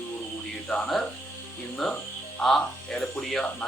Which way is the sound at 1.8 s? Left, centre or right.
Centre.